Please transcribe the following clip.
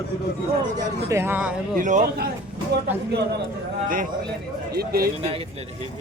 कुठे? हा, हे बघ. किलो दे.